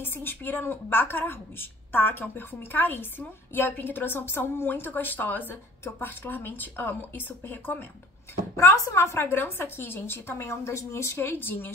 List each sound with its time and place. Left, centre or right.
0.0 s a woman's voice: left
8.5 s speech: left
9.2 s a woman's voice: left
11.2 s a woman's voice: left